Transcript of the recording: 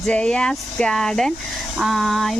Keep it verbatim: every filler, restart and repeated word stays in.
Jaya's garden.